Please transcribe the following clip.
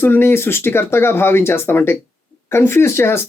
సృష్టికర్తగా భావించేస్తాం, అంటే కన్ఫ్యూజ్ చేస్తాం.